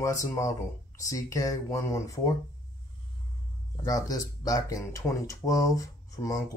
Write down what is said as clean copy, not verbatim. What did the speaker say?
Wesson model CK114. I got this back in 2012 from Uncle